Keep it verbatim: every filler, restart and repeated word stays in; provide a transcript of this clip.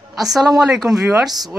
আসসালামু আলাইকুম ভিউয়ার্স।